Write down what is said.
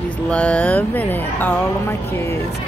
She's loving it. All of my kids.